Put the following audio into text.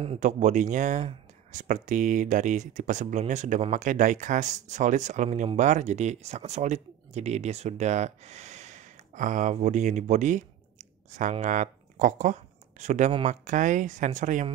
Untuk bodinya seperti dari tipe sebelumnya sudah memakai die-cast solid aluminium bar, jadi sangat solid. Jadi dia sudah body unibody, sangat kokoh, sudah memakai sensor yang